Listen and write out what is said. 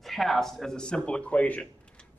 cast as a simple equation.